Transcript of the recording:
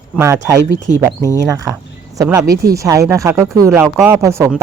มาใช้วิธีแบบนี้นะคะสำหรับวิธีใช้นะคะก็คือเราก็ผสม